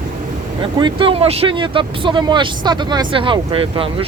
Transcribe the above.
Як ти в машині, та псови можеш стати, най се гавкає там. Лиш